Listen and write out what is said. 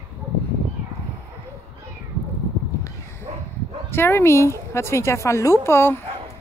Jeremy, wat vind jij van Lupo?